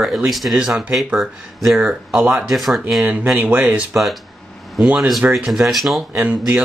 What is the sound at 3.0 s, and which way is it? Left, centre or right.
Speech, right.